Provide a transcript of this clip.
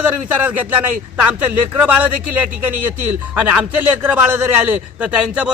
जर विचारात घेतला नाही तर आमचे लेकरं बाळं देखील या ठिकाणी येतील आणि आमचे लेकरं बाळं जरी आले तर त्यांच्या.